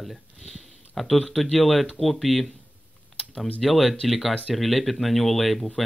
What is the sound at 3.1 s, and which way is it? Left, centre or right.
Typing, centre.